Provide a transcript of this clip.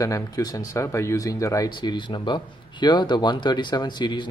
An MQ sensor by using the right series number. Here the 137 series